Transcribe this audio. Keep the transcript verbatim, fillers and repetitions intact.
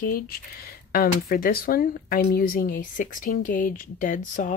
Gauge. Um, for this one, I'm using a sixteen gauge dead soft.